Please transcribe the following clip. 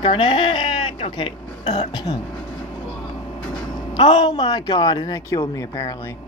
Garnet! Okay. Oh my god, and that killed me apparently.